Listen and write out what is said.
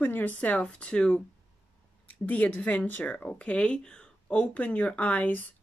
Open yourself to the adventure, okay? Open your eyes.